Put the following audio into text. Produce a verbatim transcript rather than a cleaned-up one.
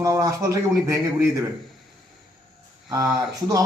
সোনামুড়া হাসপাতাল থেকে উনি ভেঙে ঘুরিয়ে দেবেন। আর শুধু।